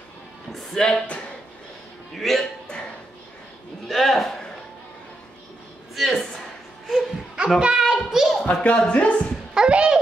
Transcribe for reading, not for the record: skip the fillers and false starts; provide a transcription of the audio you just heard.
7, 8, 9, 10. Non. Encore 10? Oui.